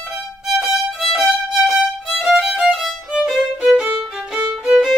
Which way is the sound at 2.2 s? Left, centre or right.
Centre.